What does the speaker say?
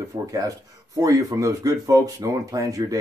Forecast for you from those good folks. No one plans your day.